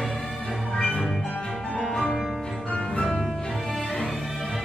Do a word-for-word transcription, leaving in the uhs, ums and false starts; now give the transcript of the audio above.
(no speech)